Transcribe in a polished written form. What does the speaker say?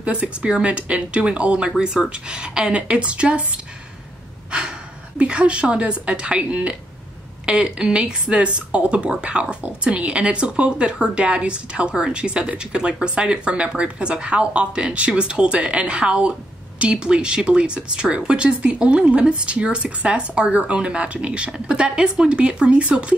This experiment and doing all of my research, and it's just because Shonda's a titan, it makes this all the more powerful to me. And it's a quote that her dad used to tell her, and she said that she could like recite it from memory because of how often she was told it and how deeply she believes it's true, which is the only limits to your success are your own imagination. But that is going to be it for me, so please